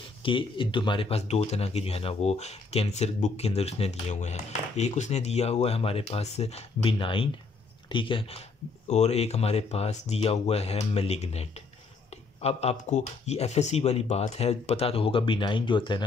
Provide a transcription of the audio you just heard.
कि हमारे पास दो तरह के जो है ना वो कैंसर बुक के अंदर उसने दिए हुए हैं। एक उसने दिया हुआ है हमारे पास बिनाइन, ठीक है, और एक हमारे पास दिया हुआ है मैलिग्नेंट। अब आपको ये FSc वाली बात है, पता तो होगा, बिनाइन जो होता है ना।